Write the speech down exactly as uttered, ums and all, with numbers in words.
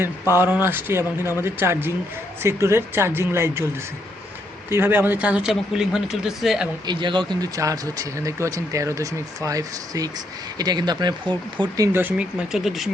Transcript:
Power on আসছে এবং কিন্তু আমাদের চার্জিং সেক্টরের চার্জিং লাইট জ্বলতেছে। তো এইভাবে আমাদের চার্জ হচ্ছে এবং কুলিং ফ্যান চলতেছে এবং এই জায়গাও কিন্তু চার্জ হচ্ছে। এখানে দেখতে পাচ্ছেন তেরো দশমিক ফাইভ সিক্স, এটা কিন্তু আপনার ফোরটিন দশমিক মানে চোদ্দো দশমিক।